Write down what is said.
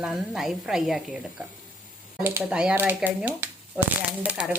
നന്നായി ഫ്രൈ ആക്കി എടുക്കാം. താളിപ്പ് തയ്യാറായി കഴിഞ്ഞു. ഒരു 2.